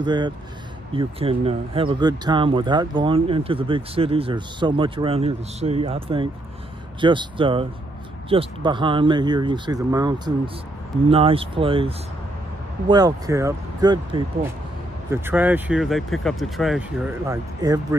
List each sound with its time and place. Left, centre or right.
0.0 s speech: centre